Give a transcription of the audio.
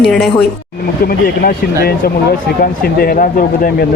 निर्णय होईल. मुख्यमंत्री एकनाथ शिंदे यांचा मुलगा श्रीकांत शिंदे ह्याला जर उमेदवारी मिळत.